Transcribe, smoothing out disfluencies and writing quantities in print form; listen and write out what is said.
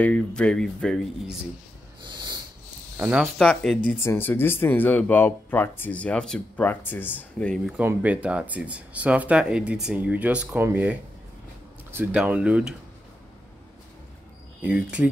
Very, very, very easy. And after editing, so this thing is all about practice. You have to practice, then you become better at it. So after editing, you just come here to download. You click.